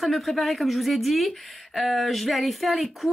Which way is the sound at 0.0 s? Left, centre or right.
Centre.